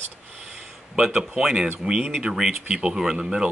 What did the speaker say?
But the point is, we need to reach people who are in the middle.